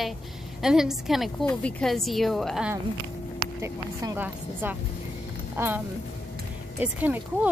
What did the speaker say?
And then it's kind of cool because you, take my sunglasses off. It's kind of cool.